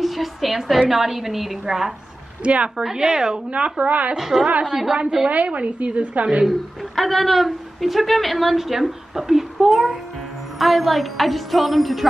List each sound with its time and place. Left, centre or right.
0.0 s speech: centre
2.4 s a woman's voice: right
2.8 s a woman's voice: centre
3.4 s a woman's voice: right
4.2 s a woman's voice: centre
5.3 s a woman's voice: right
6.4 s speech: centre